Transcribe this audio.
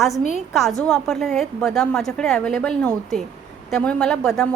आज मी काजू वापरलेले आहेत, बदाम माझ्याकडे अवेलेबल नव्हते, त्यामुळे मला बदाम.